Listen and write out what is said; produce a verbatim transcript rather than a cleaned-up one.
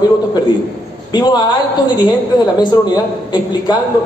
Mil votos perdidos. Vimos a altos dirigentes de la Mesa de la Unidad explicando.